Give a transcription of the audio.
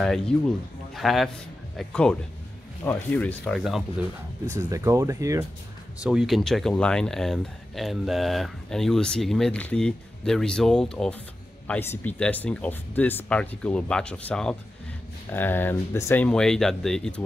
You will have a code. Oh, here is, for example, this is the code here. So you can check online and you will see immediately the result of ICP testing of this particular batch of salt, and the same way that it